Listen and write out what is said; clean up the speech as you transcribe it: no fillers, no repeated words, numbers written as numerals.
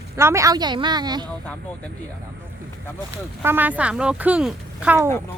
เราไม่เอาใหญ่มากไง เอา3 โลเต็มที่อ่ะ3 โลครึ่ง3 โลครึ่ง ประมาณ3 โลครึ่งเข้า 3 โล